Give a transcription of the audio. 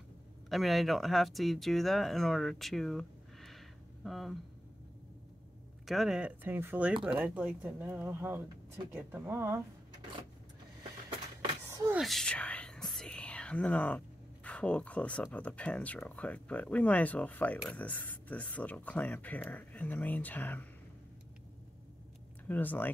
I mean, I don't have to do that in order to gut it, thankfully, but I'd like to know how to get them off. So let's try and see. And then I'll pull a close up of the pins real quick, but we might as well fight with this little clamp here in the meantime. Who doesn't like